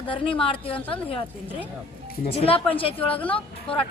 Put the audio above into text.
ಧರಣಿ ಮಾಡ್ತೀವಿ ಅಂತಂದು ಹೇಳ್ತೀನಿ ರೀ. ಜಿಲ್ಲಾ ಪಂಚಾಯತಿ ಒಳಗೂ ಹೋರಾಟ.